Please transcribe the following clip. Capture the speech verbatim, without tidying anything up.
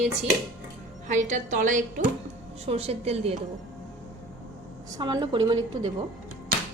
নিয়েছি। হাঁড়িটার তলায় একটু সর্ষের তেল দিয়ে দেবো, সামান্য পরিমাণ একটু দেবো।